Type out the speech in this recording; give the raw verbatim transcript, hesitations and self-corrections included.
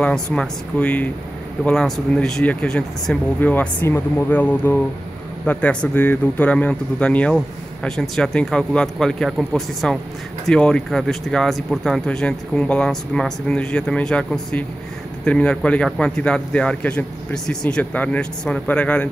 Balanço mássico e o balanço de energia que a gente desenvolveu acima do modelo do, da tese de doutoramento do Daniel. A gente já tem calculado qual que é a composição teórica deste gás e, portanto, a gente com um balanço de massa e de energia também já consegue determinar qual é a quantidade de ar que a gente precisa injetar nesta zona para garantir.